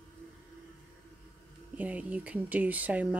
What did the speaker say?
You know, you can do so much.